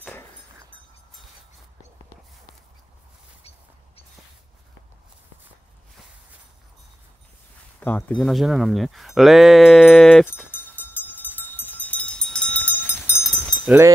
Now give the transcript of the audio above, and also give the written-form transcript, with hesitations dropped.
Tak, teď je nažene na mě. Lift.